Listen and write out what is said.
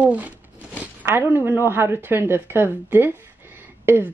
I don't even know how to turn this because this is